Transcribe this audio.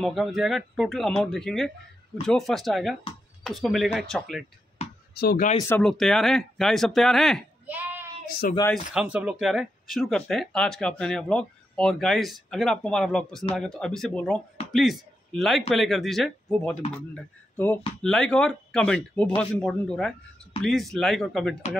मौका मिल जाएगा। Total amount देखेंगे, जो फर्स्ट आएगा उसको मिलेगा एक chocolate. So guys सब लोग तैयार हैं? गाइस सब तैयार हैं? सो गाइस हम सब लोग तैयार हैं, शुरू करते हैं आज का अपना नया व्लॉग। और गाइस अगर आपको हमारा व्लॉग पसंद आ गया तो अभी से बोल रहा हूँ, प्लीज़ लाइक पहले कर दीजिए, वो बहुत इंपॉर्टेंट है। तो लाइक और कमेंट वो बहुत इंपॉर्टेंट हो रहा है, so please like और कमेंट। अगर